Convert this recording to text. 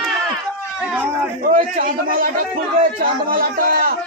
ওই চাঁদমালাটা খুলবে, চাঁদমালাটা।